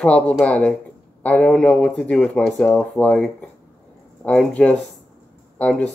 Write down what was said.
Problematic. I don't know what to do with myself. Like, I'm just.